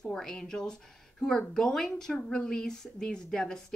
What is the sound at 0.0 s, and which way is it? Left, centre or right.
A woman's voice, centre.